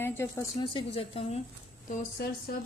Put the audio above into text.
मैं जब फसलों से गुजरता हूँ तो सरसब्ज़।